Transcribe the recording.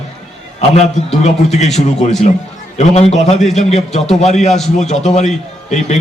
আমরা দুর্গাপুর থেকেই শুরু করেছিলাম এবং আমি কথা দিয়েছিলাম যে যতবারই আসবো, যতবারই এই।